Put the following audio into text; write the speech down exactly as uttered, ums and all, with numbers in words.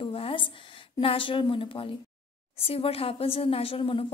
to as natural monopoly. See what happens in natural monopoly.